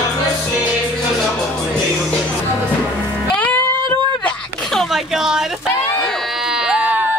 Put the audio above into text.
And we're back. Oh my god.